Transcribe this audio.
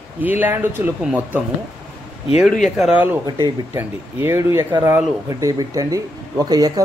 ఈ ల్యాండ్ చులుపు మొత్తము 7 ఎకరాలు ఒకటే బిట్టండి. 7 ఎకరాలు ఒకటే బిట్టండి. ఒక ఎకరం.